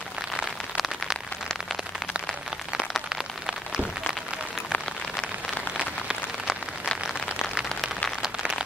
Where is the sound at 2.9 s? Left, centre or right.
Centre.